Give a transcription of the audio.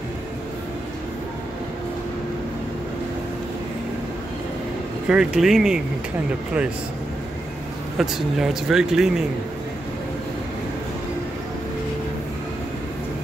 Very gleaming kind of place. Hudson Yards, very gleaming.